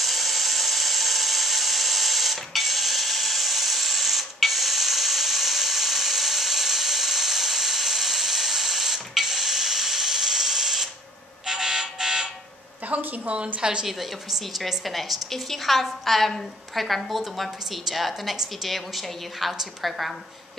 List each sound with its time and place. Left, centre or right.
0.0 s tools: centre
11.4 s alarm: centre
12.9 s a sound: right
13.6 s a woman's voice: right
14.5 s a woman's voice: centre